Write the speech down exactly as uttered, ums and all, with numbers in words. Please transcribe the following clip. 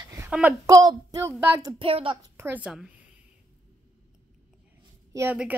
I'm gonna go build back the Paradox Prism. Yeah, because.